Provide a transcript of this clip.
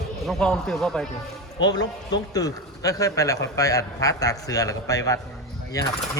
หลวงพ่อองค์ตื้อพ่อไปติ โอ้ลงตือก็เคยไปแหละคอยไปอันพระตากเสือแล้วก็ไปวัดยังครับ